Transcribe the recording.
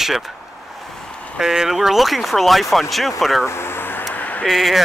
And we're looking for life on Jupiter. And